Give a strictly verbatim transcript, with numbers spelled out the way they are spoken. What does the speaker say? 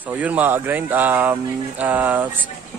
So yun mga grind, um, uh,